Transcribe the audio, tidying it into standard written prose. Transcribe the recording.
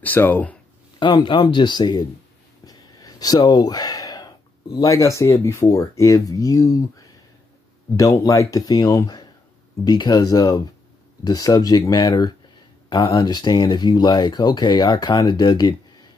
So I'm just saying. So, like I said before, if you don't like the film because of the subject matter, I understand. If you like, okay, I kind of dug it.